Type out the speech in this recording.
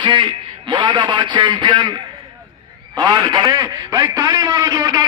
Moradabad champion आज बड़े भाई, ताली मारो जोरदार।